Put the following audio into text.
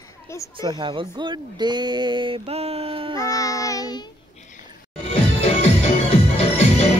So have a good day. Bye. Bye.